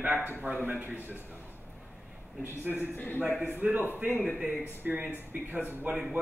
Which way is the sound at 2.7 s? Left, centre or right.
Left.